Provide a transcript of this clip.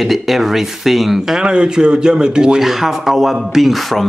Everything. En aye ocweyo jami ducu. We have our being from.